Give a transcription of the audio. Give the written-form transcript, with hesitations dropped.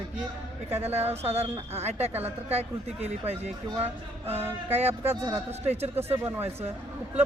की एखाद्याला साधारण अटॅक आला तर काय कृती केली पाहिजे किंवा काही अपघात झाला तर स्ट्रेचर कसं बनवायचं, उपलब्ध.